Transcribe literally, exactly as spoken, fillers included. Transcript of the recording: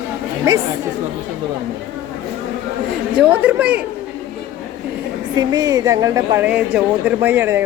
Miss Jyothirmayi, Simi ഞങ്ങളുടെ പഴയ ജ്യോതിർമയിയാണ്.